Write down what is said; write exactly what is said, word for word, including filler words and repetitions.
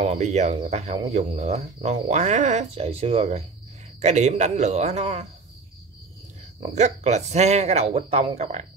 Mà bây giờ người ta không dùng nữa, nó quá trời xưa rồi. Cái điểm đánh lửa nó nó rất là xa cái đầu bê tông các bạn.